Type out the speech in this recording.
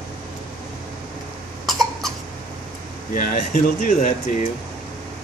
Yeah, it'll do that to you.